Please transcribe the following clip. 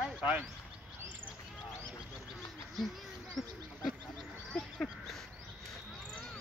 Time.